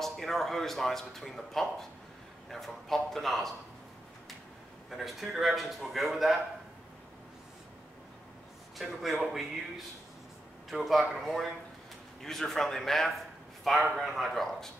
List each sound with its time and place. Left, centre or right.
0.0 s speech: centre
4.8 s speech: centre
8.7 s speech: centre